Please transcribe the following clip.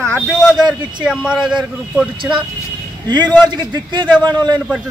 RDO గారికి ఇచ్చి MRO గారికి రిపోర్ట్ ఇచ్చినా ఈ రోజుకి దిక్కు దివాణం లేని పరిస్థితి.